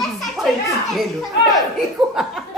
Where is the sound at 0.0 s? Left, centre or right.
Centre.